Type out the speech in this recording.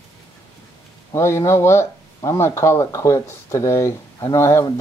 Well, you know what? I'm going to call it quits today. I know I haven't